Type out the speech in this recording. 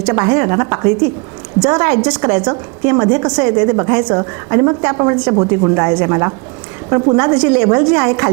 ह्याच्या बाहेर येणार ना पाकळी ती, जरा ॲडजस्ट करायचं की मध्ये कसं येते ते बघायचं आणि मग त्याप्रमाणे त्याच्या भोवती गुंडाळायचं आहे मला. पण पुन्हा त्याची लेव्हल जी आहे खाली.